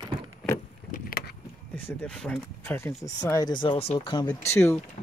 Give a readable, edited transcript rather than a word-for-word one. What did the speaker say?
This is the Frank Perkins side is also covered too.